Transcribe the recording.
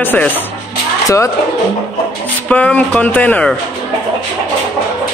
Third, sperm container.